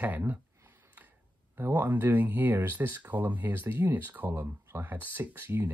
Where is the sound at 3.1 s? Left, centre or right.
Right.